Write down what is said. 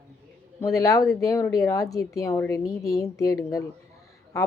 முதலாவது தேவனுடைய ராஜ்யத்தையும் அவருடைய நீதியையும் தேடுங்கள்.